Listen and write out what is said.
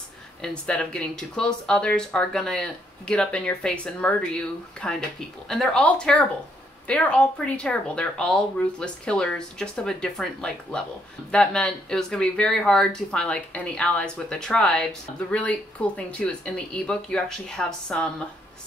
Instead of getting too close, others are gonna get up in your face and murder you kind of people. And they're all terrible. They are all pretty terrible. They're all ruthless killers, just of a different like level. That meant it was gonna be very hard to find like any allies with the tribes. The really cool thing too is in the ebook you actually have some